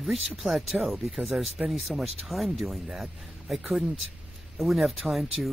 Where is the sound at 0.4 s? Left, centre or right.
Centre.